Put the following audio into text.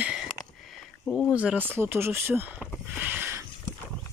О, заросло тоже все.